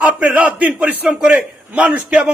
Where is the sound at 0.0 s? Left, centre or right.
Centre.